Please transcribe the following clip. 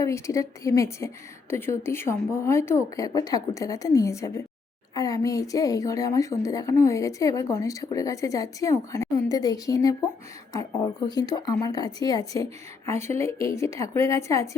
বৃষ্টিটা থেমেছে, তো যদি সম্ভব হয় তো ওকে একবার ঠাকুর দেখাতে নিয়ে যাবে। আর আমি এই যে এই ঘরে আমার সন্ধে দেখানো হয়ে গেছে, এবার গণেশ ঠাকুরের কাছে যাচ্ছি, ওখানে সন্ধে দেখিয়ে নেব। আর অর্ঘ্য কিন্তু আমার কাছেই আছে। আসলে এই যে ঠাকুরের কাছে আছে।